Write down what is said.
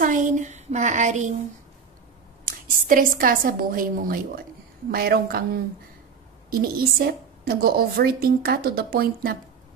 Sign, maaaring stress ka sa buhay mo ngayon. Mayroon kang iniisip, nag-overthink ka to the point na